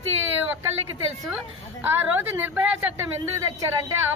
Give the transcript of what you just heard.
ఒక్కళ్ళకి తెలుసు. ఆ రోజు నిర్భయ చట్టం ఎందుకు తెచ్చారంటే.